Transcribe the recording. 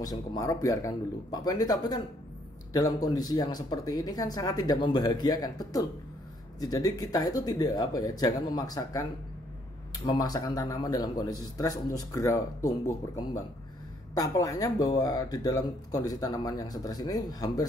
Musim kemarau biarkan dulu. Pak Pendi, tapi kan dalam kondisi yang seperti ini kan sangat tidak membahagiakan. Betul. Jadi kita itu tidak apa ya, jangan memaksakan tanaman dalam kondisi stres untuk segera tumbuh berkembang. Tak pelaknya bahwa di dalam kondisi tanaman yang stres ini hampir